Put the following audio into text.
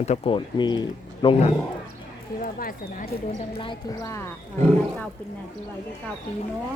นทโกฏมีโรงหนัง ที่ว่าวาสนาที่โดนทำร้ายที่ว่ายายเก้าเป็นนะที่ว่าอายุ9 ปีเนาะ